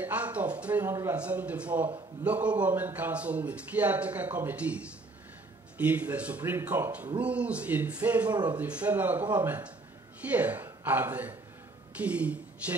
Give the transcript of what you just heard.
Out of 374 local government council with caretaker committees. If the Supreme Court rules in favor of the federal government, here are the key changes.